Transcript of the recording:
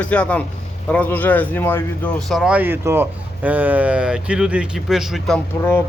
Я там раз уже знімаю відео в сараї, то ті люди, які пишуть там про